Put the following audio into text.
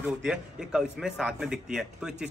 जो होती है ये इसमें साथ में दिखती है। तो इस चीज।